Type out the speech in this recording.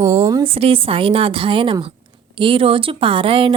ఓం శ్రీ సాయినాథాయ నమః. ఈరోజు పారాయణ.